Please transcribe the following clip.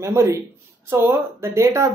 Memory. So the data